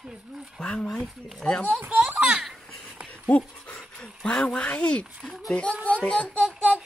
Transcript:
วางไว้เดี๋ยว อู้ วางไว้ เตะเตะ